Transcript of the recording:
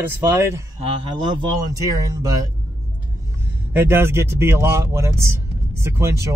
Satisfied. I love volunteering, but it does get to be a lot when it's sequential.